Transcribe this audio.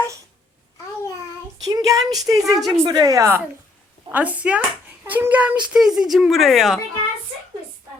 Kim gelmiş teyzeciğim buraya? Asya, kim gelmiş teyzeciğim buraya? Gelsin mi?